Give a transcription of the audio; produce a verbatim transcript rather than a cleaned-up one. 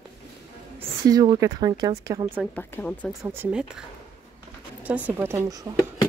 six euros quatre-vingt-quinze, quarante-cinq par quarante-cinq centimètres. Ça, c'est boîte à mouchoirs.